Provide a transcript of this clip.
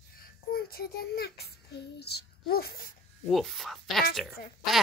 Going to the next page. Woof. Woof. Faster. Faster.